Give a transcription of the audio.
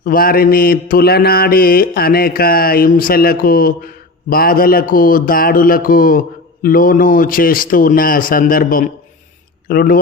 వారిని తులనాడి అనేక హింసలకు, బాధలకు, దాడులకు లోను చేస్తూ ఉన్న సందర్భం.